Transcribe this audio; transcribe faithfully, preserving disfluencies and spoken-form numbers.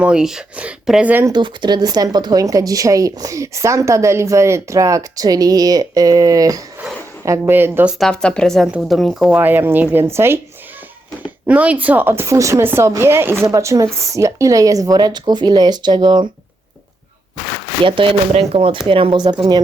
Moich prezentów, które dostałem pod choinkę dzisiaj. Santa Delivery Truck, czyli yy, jakby dostawca prezentów do Mikołaja mniej więcej. No i co, otwórzmy sobie i zobaczymy, c- ile jest woreczków, ile jest czego. Ja to jedną ręką otwieram, bo zapomniałem.